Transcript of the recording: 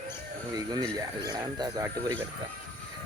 വീകുന്നില്ല. വീണാ എന്താ, കാട്ടു പോയി കിടക്കാം.